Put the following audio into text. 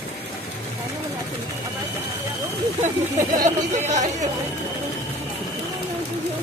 Sana wala sila. Dito tayo.